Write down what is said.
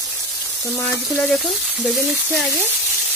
তো মাছগুলো দেখুন ভেজে নিচ্ছে আগে।